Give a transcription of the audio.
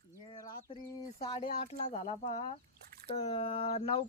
हे रात्री 8:30ला झाला पहा, तर 9.